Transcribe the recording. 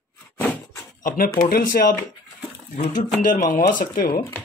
अपने पोर्टल से आप ब्लूटूथ प्रिंटर मंगवा सकते हो।